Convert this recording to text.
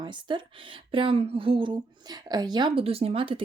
Майстер, прям гуру, я буду знімати.